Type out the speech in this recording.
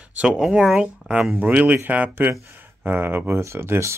So overall, I'm really happy with this.